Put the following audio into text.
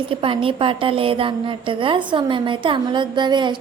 పని పాట లేదన్నట్టుగా. సో మేమైతే అమలోద్భవి.